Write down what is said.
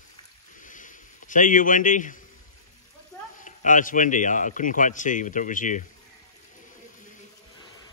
Is that you, Wendy? What's that? Oh, it's Wendy. I couldn't quite see whether it was you.